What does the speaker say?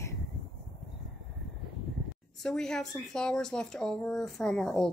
So we have some flowers left over from our old